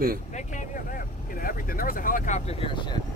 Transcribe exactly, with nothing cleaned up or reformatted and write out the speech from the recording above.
They came here, they had fucking everything. There was a helicopter here and shit.